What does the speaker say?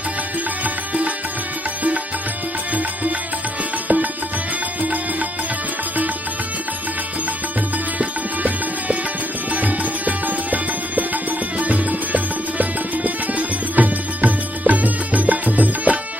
(no speech)